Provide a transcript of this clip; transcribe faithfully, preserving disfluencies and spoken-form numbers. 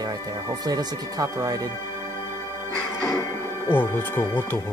Right there. Hopefully it doesn't get copyrighted. Alright, let's go. What the hell?